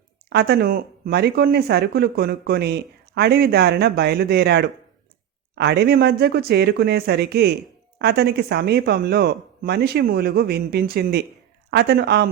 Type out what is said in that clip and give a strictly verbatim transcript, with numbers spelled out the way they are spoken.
అతను మరికొన్ని సరుకులు కొనుక్కొని అడవి దారిన బయలుదేరాడు. అడవి మధ్యకు చేరుకునేసరికి అతనికి సమీపంలో మనిషి మూలుగు వినిపించింది. అతను ఆ